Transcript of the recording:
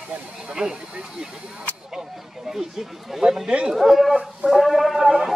ไปมันดึง